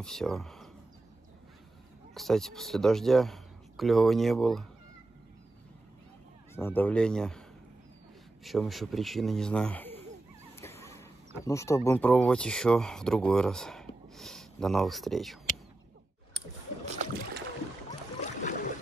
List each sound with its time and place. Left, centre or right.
0.0 s speech: centre
2.1 s speech: centre
6.5 s speech: centre
8.5 s speech: centre
10.6 s a sound: centre
11.4 s speech: centre
16.8 s boat: right
18.2 s a sound: left